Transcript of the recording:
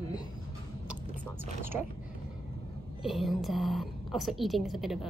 It's not spelled destroy. And also eating is a bit of a